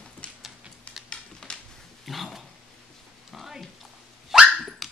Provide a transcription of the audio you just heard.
Oh. Hi.